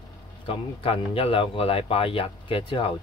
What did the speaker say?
咁近一兩個禮拜日嘅朝頭。